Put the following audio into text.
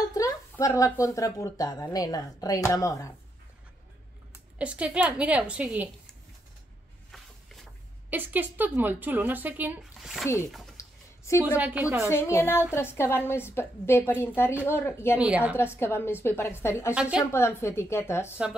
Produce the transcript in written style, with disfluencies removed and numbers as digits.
Altre per la contraportada, nena, reina mora. És que, clar, mireu, o sigui, és que és tot molt xulo, no sé quin Sí, però posar aquí cadascú. potser N'hi ha altres que van més bé per interior, hi ha Mira. Altres que van més bé per exterior. Això se'n poden fer etiquetes. Se'n.